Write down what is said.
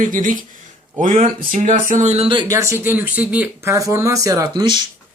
Yükledik. Oyun simülasyon oyununda gerçekten yüksek bir performans yaratmış.